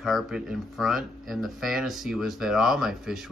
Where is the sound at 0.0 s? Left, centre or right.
Centre.